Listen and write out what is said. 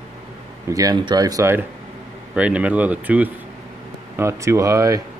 Again, drive side, right in the middle of the tooth, not too high.